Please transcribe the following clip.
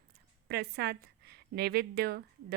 प्रसाद, नैवेद्य.